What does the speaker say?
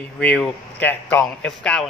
วิวแกะกล่อง F9